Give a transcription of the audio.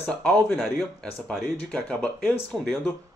Essa alvenaria, essa parede que acaba escondendo.